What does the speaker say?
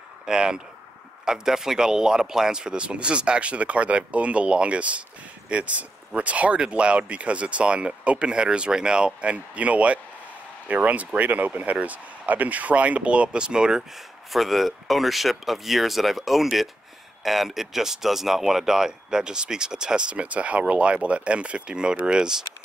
And I've definitely got a lot of plans for this one. This is actually the car that I've owned the longest. It's retarded loud because it's on open headers right now, and you know what? It runs great on open headers. I've been trying to blow up this motor for the ownership of years that I've owned it, and it just does not want to die. That just speaks a testament to how reliable that M50 motor is.